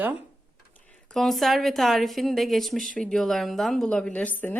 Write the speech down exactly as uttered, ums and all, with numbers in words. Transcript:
Konserve tarifini de geçmiş videolarımdan bulabilirsiniz.